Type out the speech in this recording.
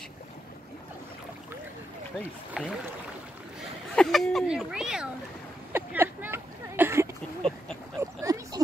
Face, They're real. Let me see.